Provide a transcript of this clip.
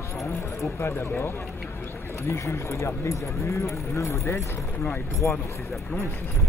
Ensemble, au pas d'abord. Les juges regardent les allures, le modèle, si le poulain est droit dans ses aplombs. Ici, c'est